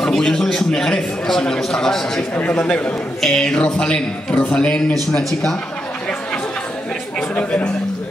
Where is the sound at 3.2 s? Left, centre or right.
Centre.